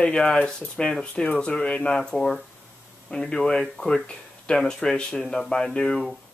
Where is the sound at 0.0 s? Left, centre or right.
Centre.